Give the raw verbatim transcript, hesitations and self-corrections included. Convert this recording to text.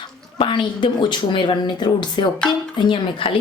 પાણી એકદમ ઓછું ઉમેરવાનું, નહીંતર ઉડશે. ઓકે, અહીંયા મેં ખાલી.